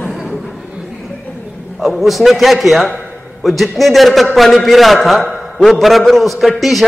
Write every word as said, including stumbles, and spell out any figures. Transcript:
अब उसने क्या किया, वो जितनी देर तक पानी पी रहा था वो बराबर उसका टी शर्ट।